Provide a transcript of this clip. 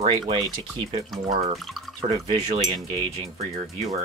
Great way to keep it more sort of visually engaging for your viewer.